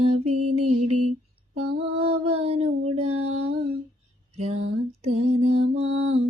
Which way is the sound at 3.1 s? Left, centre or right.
Right.